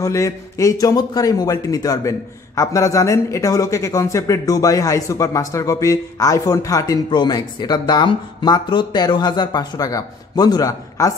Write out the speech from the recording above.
হলে এই চমৎকার এই মোবাইলটি নিতে পারবেন। আপনারা জানেন এটা হলো কেকে কনসেপ্টের Dubai high super master copy iPhone 13 Pro Max। এটার দাম মাত্র 13,500 টাকা। বন্ধুরা, আজ